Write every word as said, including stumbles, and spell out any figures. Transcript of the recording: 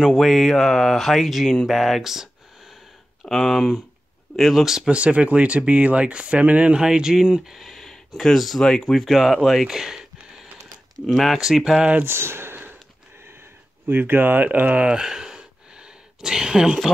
Away uh, hygiene bags. Um, it looks specifically to be like feminine hygiene, because like we've got like maxi pads, we've got uh, tampons.